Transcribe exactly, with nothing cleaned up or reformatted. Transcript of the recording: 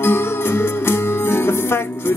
The factory.